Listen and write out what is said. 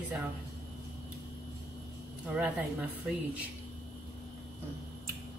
Or rather in my fridge.